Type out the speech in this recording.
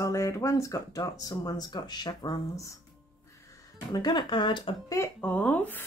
Solid, one's got dots and one's got chevrons. And I'm going to add a bit of